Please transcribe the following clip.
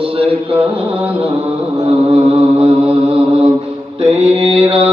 का नाम तेरा।